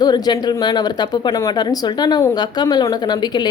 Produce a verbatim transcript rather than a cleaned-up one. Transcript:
ஒரு ஜென்டில்மேன், அவர் தப்பு பண்ண மாட்டாருன்னு சொல்லிட்டு, ஆனால் உங்கள் அக்கா மேலே உனக்கு நம்பிக்கை இல்லை.